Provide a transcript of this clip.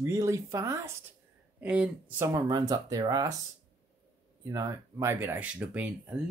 Really fast and someone runs up their ass, you know, maybe they should have been a